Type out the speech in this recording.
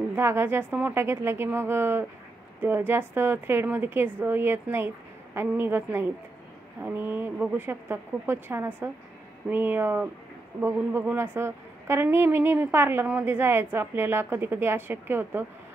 धागा जास्त मोठा घेतला की मग जास्त थ्रेडमध्ये केस येत नाहीत आणि निघत नाहीत. आणि बघू शकता खूपच छान असं मी बघून बघून असं, कारण नेहमी नेहमी पार्लरमध्ये जायचं आपल्याला कधी कधी अशक्य होतं.